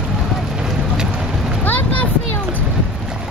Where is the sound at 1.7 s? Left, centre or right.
Left.